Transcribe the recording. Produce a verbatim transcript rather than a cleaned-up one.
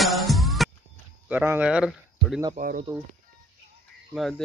करांगा यार, थोड़ी ना पार हो तो मैं।